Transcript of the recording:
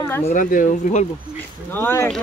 Más grande un frijol, bo. No, es.